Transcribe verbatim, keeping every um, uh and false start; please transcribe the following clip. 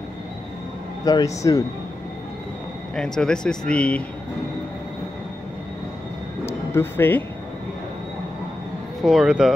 very soon. And so this is the buffet for the